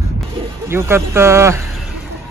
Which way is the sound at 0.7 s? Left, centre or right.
Centre.